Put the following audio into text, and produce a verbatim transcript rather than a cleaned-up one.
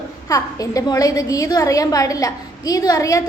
ഹാ, എന്റെ മോളെ, ഇത് ഗീതു അറിയാൻ പാടില്ല. ഗീതു അറിയാത്ത.